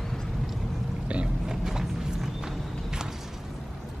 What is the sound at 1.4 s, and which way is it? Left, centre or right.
Walk, centre.